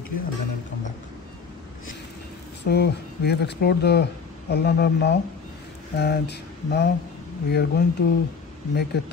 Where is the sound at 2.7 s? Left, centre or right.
Left.